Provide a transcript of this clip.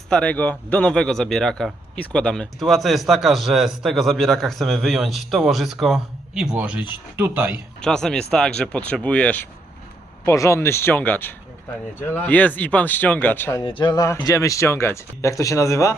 Starego do nowego zabieraka i składamy. Sytuacja jest taka, że z tego zabieraka chcemy wyjąć to łożysko i włożyć tutaj. Czasem jest tak, że potrzebujesz porządny ściągacz. Piękna niedziela. Jest i pan ściągacz. Piękna niedziela. Idziemy ściągać. Jak to się nazywa?